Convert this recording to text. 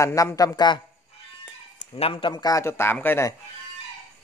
500k. 500k cho 8 cây này.